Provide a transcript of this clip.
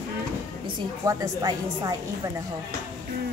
You see, water stay inside even the hole.